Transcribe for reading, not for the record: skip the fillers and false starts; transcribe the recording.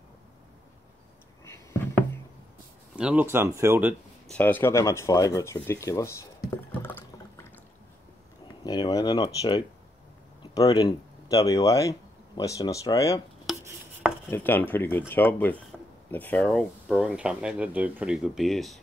It looks unfiltered, so it's got that much flavour, it's ridiculous. Anyway, they're not cheap. Brewed in WA, Western Australia. They've done a pretty good job with the Feral Brewing Company. They do pretty good beers.